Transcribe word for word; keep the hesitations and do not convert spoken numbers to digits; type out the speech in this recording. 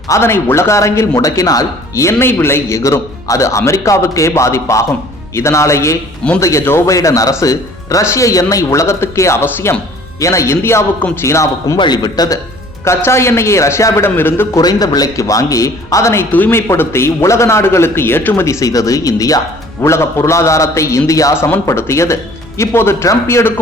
அதனை உலக அரங்கில் முடக்கினால் எண்ணெய் விலை எகிறும். அது அமெரிக்காவுக்கே பாதிப்பாகும். இதனாலேயே முந்தைய ஜோ பைடன் அரசு ரஷ்ய எண்ணெய் உலகத்துக்கே அவசியம் என இந்தியாவுக்கும் சீனாவுக்கும் வழிவிட்டது. கச்சா எண்ணெயை ரஷ்யாவிடம் இருந்து குறைந்த விலைக்கு வாங்கி அதனை தூய்மைப்படுத்தி உலக நாடுகளுக்கு ஏற்றுமதி செய்தது இந்தியா. உலக பொருளாதாரத்தை இந்தியா சமன்படுத்தியது. இப்போது ட்ரம்ப் எடுக்கும்.